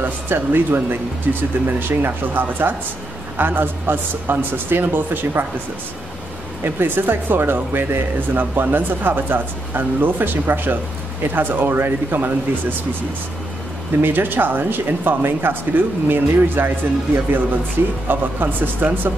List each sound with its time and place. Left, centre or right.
0.0 s speech: right
6.6 s speech: right
14.0 s speech: right